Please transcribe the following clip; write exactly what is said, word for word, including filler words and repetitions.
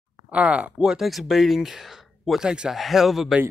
All right, what takes a beating? What takes a hell of a beating?